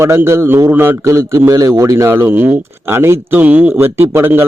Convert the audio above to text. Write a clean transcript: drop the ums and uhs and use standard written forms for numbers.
படங்கள் 100 நாட்களுக்கு மேலே ஓடினாலும் அனைத்தும் வெற்றி படங்கள்.